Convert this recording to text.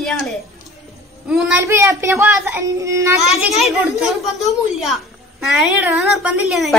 ഞങ്ങള് മൂന്നാല് പേര് പിന്നെ കൊടുത്തു. നിർബന്ധവുമില്ല. നാരങ്ങ ഇടണം നിർബന്ധമില്ല.